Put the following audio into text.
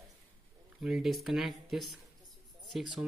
We'll disconnect this 6 ohm.